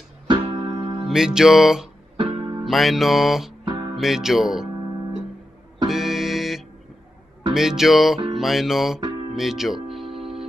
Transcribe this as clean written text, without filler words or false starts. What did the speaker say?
Major, minor, major, major, minor, major.